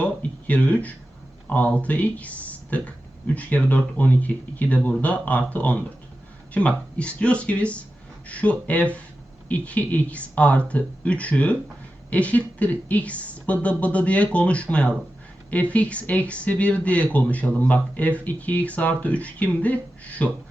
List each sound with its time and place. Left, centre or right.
0.0 s speech: centre